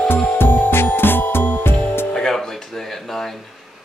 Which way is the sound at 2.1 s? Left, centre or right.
Centre.